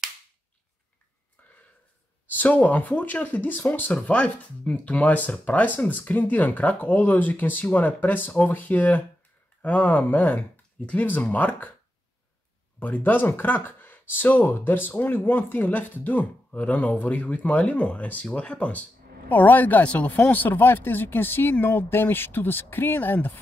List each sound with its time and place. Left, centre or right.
2.2 s speech: left
3.9 s speech: left
12.7 s speech: left